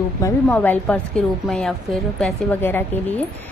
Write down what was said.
रूप में भी, मोबाइल पर्स के रूप में या फिर पैसे वगैरह के लिए।